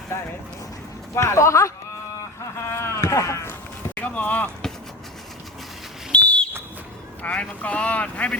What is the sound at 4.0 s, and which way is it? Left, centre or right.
Speech, left.